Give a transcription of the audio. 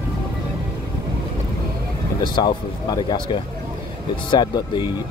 In the south of Madagascar. It's said that the